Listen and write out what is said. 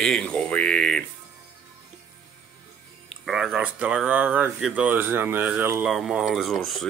Kuviin. Rakastelkaa kaikki toisianne ja kellä on mahdollisuus.